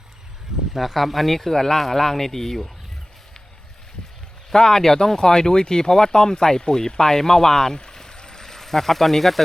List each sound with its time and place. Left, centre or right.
0.8 s speech: centre
4.5 s speech: centre